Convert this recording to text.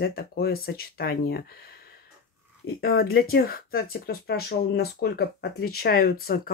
Такое сочетание. Для тех, кстати, кто спрашивал, насколько отличаются